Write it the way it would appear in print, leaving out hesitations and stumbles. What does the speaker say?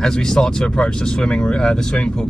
As we start to approach the swimming pool.